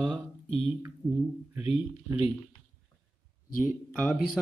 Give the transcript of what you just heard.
इ, उ, री, ऋ। ये आ भी।